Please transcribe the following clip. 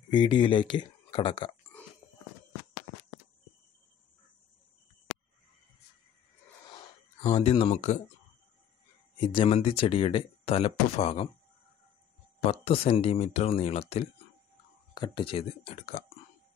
വീഡിയോയിലേക്ക് കടക്കാം. ആദ്യം നമുക്ക് ഈ ജമന്തി ചെടിയുടെ തലപ്പ് ഭാഗം 10 സെൻറ്റിമീറ്റർ നീളത്തിൽ കട്ട് ചെയ്ത് എടുക്കാം.